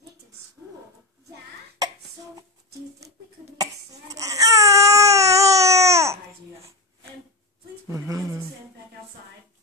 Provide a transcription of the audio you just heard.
In school. Yeah? So, do you think we could make sand out of Good idea. And please put the cans of sand back outside.